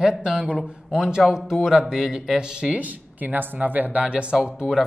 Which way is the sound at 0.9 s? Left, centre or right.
Centre.